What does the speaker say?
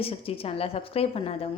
சக்தி சேனலை சப்ஸ்கிரைப் பண்ணாதவங்க.